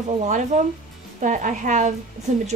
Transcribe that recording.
A lot of them, but I have the majority.